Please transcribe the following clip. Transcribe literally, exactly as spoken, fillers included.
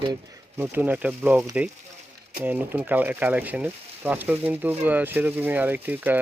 নতুন একটা ব্লগ দিই নতুন কালেকশনের। তো আজকেও কিন্তু সেরকমই আরেকটি।